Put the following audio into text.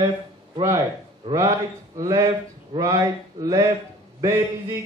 Right, right, left, right, left, basic.